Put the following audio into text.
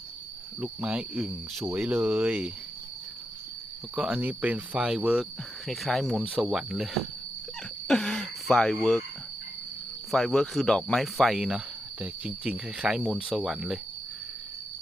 ลูกไม้อึ่งสวยเลย แล้วก็อันนี้เป็น firework คล้ายๆมนต์สวรรค์เลย firework firework คือดอกไม้ไฟนะ แต่จริงๆ คล้ายๆมนต์สวรรค์เลย